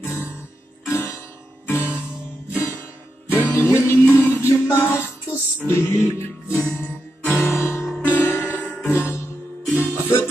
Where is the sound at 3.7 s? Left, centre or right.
Left.